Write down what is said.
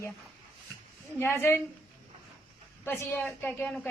ગયા. ત્યાં જઈને પછી કંઈક એનું.